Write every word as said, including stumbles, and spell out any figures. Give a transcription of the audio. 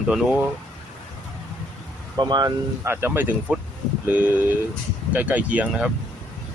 ตัวนู้น ประมาณอาจจะไม่ถึงฟุตหรือ ใกล้ๆเคียงนะครับ